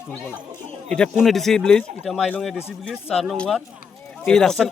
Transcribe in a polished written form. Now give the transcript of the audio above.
তুলব না। এটা কোন এডিসি ভিলেজ? এটা মাইলং এডিসি ভিলেজ, 4 নং ওয়ার্ড। এই রাস্তা।